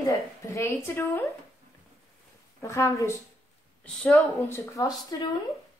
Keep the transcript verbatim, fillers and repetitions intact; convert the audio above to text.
De breedte doen. Dan gaan we dus zo onze kwasten doen.